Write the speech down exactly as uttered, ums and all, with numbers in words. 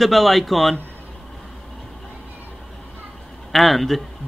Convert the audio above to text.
The bell icon and.